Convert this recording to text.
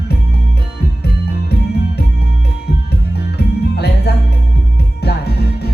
อะไรนะจ๊ะ ได้